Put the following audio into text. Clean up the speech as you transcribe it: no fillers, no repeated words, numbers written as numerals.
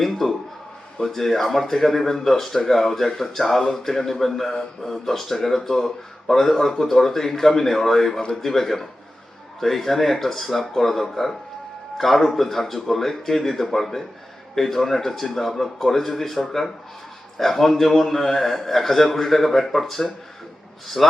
কিন্তু ওই যে আমার থেকে নেবেন 10 টাকা, ওই যে একটা চাল থেকে নেবেন 10 টাকা, এটা তো ওরা তো ইনকামই নেই, ওরা এইভাবে দিবে কেন? তো এইখানে একটা স্ল্যাব করা দরকার, কার উপরে ধার্য করলে কে দিতে পারবে, এই ধরনের একটা চিন্তা ভাবনা করে যদি সরকার। এখন যেমন 1000 কোটি টাকা ভ্যাট পাচ্ছে, স্ল্যাব।